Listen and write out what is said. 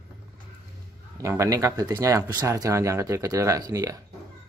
Yang penting kabel tisnya yang besar, jangan yang kecil-kecil kayak gini ya.